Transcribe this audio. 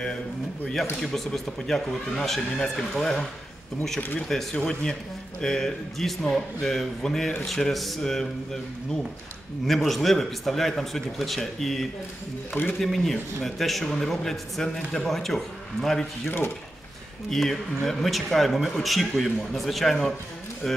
Я хотів би особисто подякувати нашим німецьким колегам, тому що, повірте, сьогодні дійсно вони через ну, неможливе підставляють нам сьогодні плече. І повірте мені, те, що вони роблять, це не для багатьох, навіть в Європі. І ми чекаємо, ми очікуємо надзвичайно.